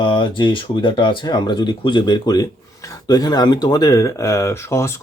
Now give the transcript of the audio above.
যে সুবিধাটা আছে আমরা যদি খুঁজে বের করি, তো এখানে আমি তোমাদের সহজ।